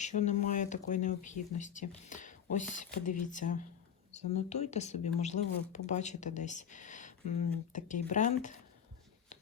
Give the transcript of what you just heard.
Що немає такої необхідності. Ось, подивіться, занотуйте собі, можливо, побачите десь такий бренд.